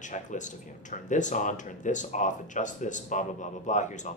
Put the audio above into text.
Checklist of, turn this on, turn this off, adjust this, blah, blah, blah, blah, blah. Here's all